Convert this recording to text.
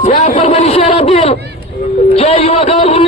या परभणी शहरातील जे युवकावर.